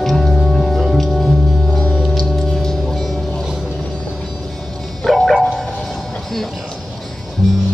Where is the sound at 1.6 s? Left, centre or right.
Centre.